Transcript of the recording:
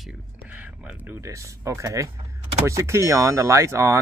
Shoot, I'm gonna do this. Okay, push the key on, the light's on.